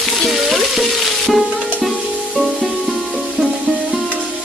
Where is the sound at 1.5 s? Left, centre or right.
Right.